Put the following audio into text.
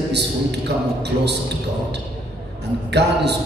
Is for you to come more closer to God. And God is